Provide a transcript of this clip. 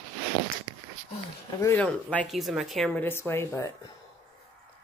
I really don't like using my camera this way, but.